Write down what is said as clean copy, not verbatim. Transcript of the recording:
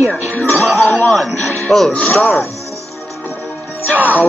Level 1. Oh, Storm.